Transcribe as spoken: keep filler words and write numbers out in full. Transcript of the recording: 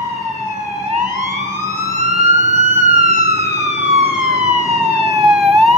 (no speech)